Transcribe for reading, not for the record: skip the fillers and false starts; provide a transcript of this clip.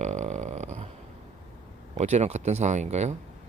어제랑 같은 상황인가요?